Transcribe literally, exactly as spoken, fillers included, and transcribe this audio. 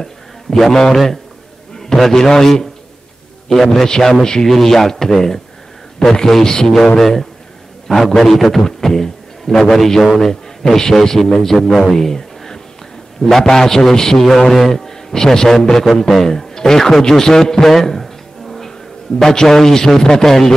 Di amore tra di noi e abbracciamoci gli uni gli altri, perché il Signore ha guarito tutti, la guarigione è scesa in mezzo a noi. La pace del Signore sia sempre con te. Ecco, Giuseppe baciò i suoi fratelli.